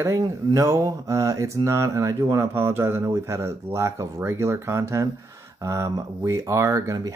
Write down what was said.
No, it's not, and I do want to apologize. I know we've had a lack of regular content. We are going to be